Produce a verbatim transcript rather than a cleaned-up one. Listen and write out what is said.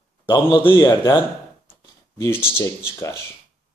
Damladığı yerden bir çiçek çıkar.